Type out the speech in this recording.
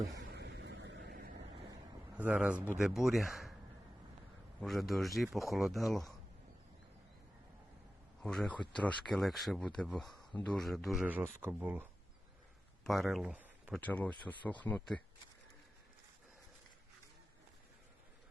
Зараз буде буря, вже дощі, похолодало. Уже хоч трошки легше буде, бо дуже-дуже жорстко було. Парило, почало все сохнути.